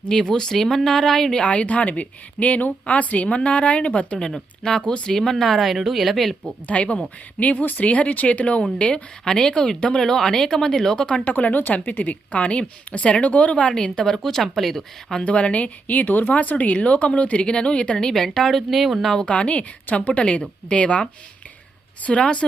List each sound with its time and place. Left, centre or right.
0.1 s a woman's voice: centre
1.3 s speech: left
3.2 s a woman's voice: left
4.9 s speech: centre
6.7 s speech: left
7.9 s speech: left
9.2 s a woman's voice: centre
11.0 s a woman's voice: left
11.3 s a woman's voice: left; by 15.2 s centre
15.2 s speech: left
17.9 s speech: centre
19.3 s a woman's voice: left
22.2 s a woman's voice: left